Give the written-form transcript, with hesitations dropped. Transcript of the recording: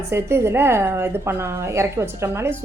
சேர்த்து இதில் இது பண்ண இறக்கி வச்சிட்டோம்னாலே.